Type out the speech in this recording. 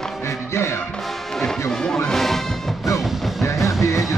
And yeah, if you want to know you're happy and you're